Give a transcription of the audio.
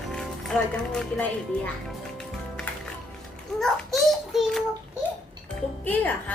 อร่อยจังเลยกินอะไรอีกดีอ่ะ นุกกี้กินนุกกี้ คุกกี้เหรอคะ